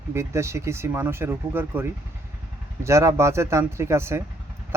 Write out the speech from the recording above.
বিদ্যা শিখেছি, মানুষের উপকার করি। যারা বাজে তান্ত্রিক আছে।